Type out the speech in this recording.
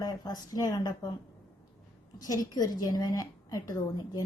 ഫസ്റ്റിലെ കണ്ടപ്പം ശരിക്കും ഒരു ജെനുവനായിട്ട് തോന്നി.